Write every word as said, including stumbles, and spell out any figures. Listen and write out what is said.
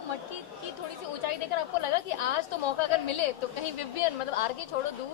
मटकी की थोड़ी सी ऊंचाई देखकर आपको लगा कि आज तो मौका अगर मिले तो कहीं विवियन, मतलब आर के छोड़ो दूर।